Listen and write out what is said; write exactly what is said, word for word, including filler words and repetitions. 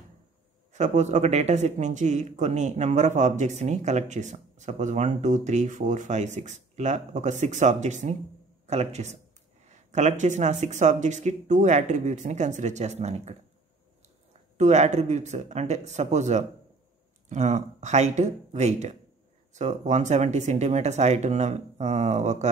Suppose ఒక data set నుంచి కొన్ని నెంబర్ ఆఫ్ ఆబ్జెక్ట్స్ని కలెక్ట్ చేసాం. Suppose one two three four five six ఇలా ఒక సిక్స్ ఆబ్జెక్ట్స్ని కలెక్ట్ చేసాం. కలెక్ట్ చేసిన ఆ సిక్స్ ఆబ్జెక్ట్స్కి టూ యాట్రిబ్యూట్స్ని కన్సిడర్ చేస్తున్నాను ఇక్కడ. టూ యాట్రిబ్యూట్స్ అంటే suppose height, weight. So one seventy centimeters height ఉన్న ఒక.